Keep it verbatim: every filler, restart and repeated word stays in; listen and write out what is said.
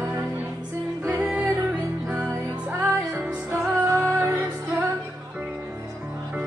And glittering nights, I am starstruck.